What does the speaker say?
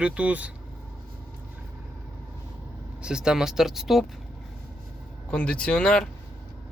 Bluetooth, система старт-стоп, кондиціонер.